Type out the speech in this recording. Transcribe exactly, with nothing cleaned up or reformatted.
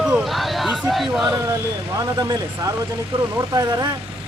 D C P ವಾಹನಗಳಲ್ಲಿ ವಾಹನದ ಮೇಲೆ ಸಾರ್ವಜನಿಕರು ನೋಡ್ತಾ ಇದ್ದಾರೆ.